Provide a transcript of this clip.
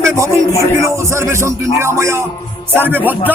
ভবন্তু সুখিনো সর্বে সন্তু নিরাময়া সর্বে ভদ্রা।